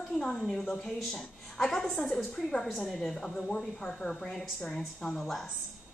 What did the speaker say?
Working on a new location. I got the sense it was pretty representative of the Warby Parker brand experience nonetheless.